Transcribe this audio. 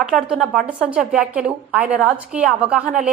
మాట్లాడుతున్న బండి సంజయ్ వ్యాఖ్యలు ఆయన రాజకీయ అవగాహన.